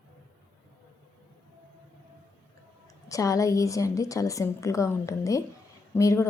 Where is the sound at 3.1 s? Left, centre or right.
Centre.